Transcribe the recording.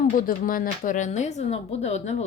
Буде в мене перенизано, буде одне.